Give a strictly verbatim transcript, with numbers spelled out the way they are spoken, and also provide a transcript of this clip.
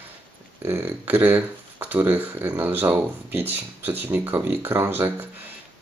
Gry, w których należało wbić przeciwnikowi krążek.